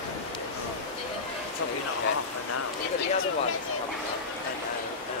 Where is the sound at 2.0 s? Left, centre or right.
Left.